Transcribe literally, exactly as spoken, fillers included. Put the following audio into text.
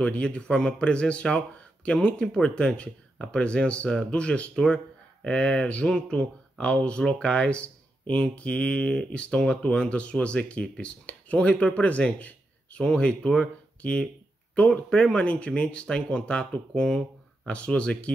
De forma presencial, porque é muito importante a presença do gestor é, junto aos locais em que estão atuando as suas equipes. Sou um reitor presente, sou um reitor que permanentemente está em contato com as suas equipes.